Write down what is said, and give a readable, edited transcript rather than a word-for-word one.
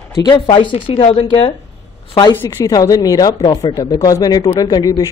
ठीक है, 560,000 क्या है, 560,000 मेरा प्रॉफिट है, because मैंने टोटल कंट्रीब्यूशन।